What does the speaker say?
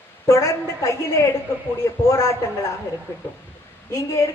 தொடர்ந்து கையிலே எடுக்கக்கூடிய போராட்டங்களாக இருக்கட்டும், இங்கே.